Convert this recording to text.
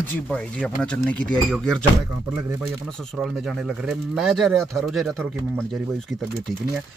जी भाई जी अपना चलने की तैयारी होगी। और जाने कहाँ पर लग रहे भाई, अपना ससुराल में जाने लग रहे। मैं जा रहा था, रोज रहा था, की मम्मा नहीं जा रही भाई, उसकी तबीयत ठीक नहीं है।